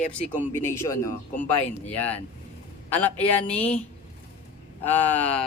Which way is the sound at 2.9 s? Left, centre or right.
Centre.